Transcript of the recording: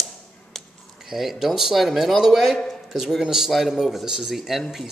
Okay, don't slide them in all the way because we're going to slide them over. This is the NP